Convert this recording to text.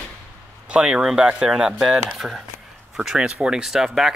Plenty of room back there in that bed for transporting stuff. Back